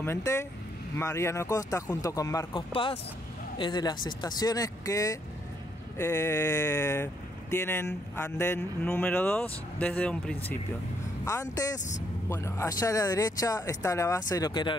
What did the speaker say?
Comenté, Mariano Acosta junto con Marcos Paz es de las estaciones que tienen andén número 2 desde un principio. Antes, bueno, allá a la derecha está la base de lo que era